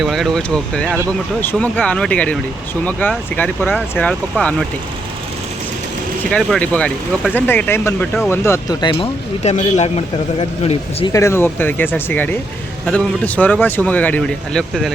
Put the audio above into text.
ಒಳಗಡೆ ಹೋಗೋಷ್ಟು ಹೋಗ್ತದೆ. ಅದು ಬಂದ್ಬಿಟ್ಟು ಶಿವಮೊಗ್ಗ ಆನವಟ್ಟಿ ಗಾಡಿ ನೋಡಿ. ಶಿವಮೊಗ್ಗ, ಶಿಕಾರಿಪುರ, ಶಿರಾಳಕೊಪ್ಪ, ಆನವಟ್ಟಿ, ಶಿಕಾರಿಪುರ ಡಿಪೋ ಗಾಡಿ. ಇವಾಗ ಪ್ರೆಸೆಂಟಾಗಿ ಟೈಮ್ ಬಂದುಬಿಟ್ಟು 1:10 ಟೈಮು. ಈ ಟೈಮಲ್ಲಿ ಲಾಗ್ ಮಾಡ್ತಾರೆ ಅದ್ರ ಗಾಡಿ ನೋಡಿ. ಈ ಕಡೆ ಒಂದು ಹೋಗ್ತದೆ KSRTC ಗಾಡಿ. ಅದು ಬಂದ್ಬಿಟ್ಟು ಸೊರಬ ಶಿವಮೊಗ್ಗ ಗಾಡಿ ನೋಡಿ, ಅಲ್ಲಿ ಹೋಗ್ತದೆ.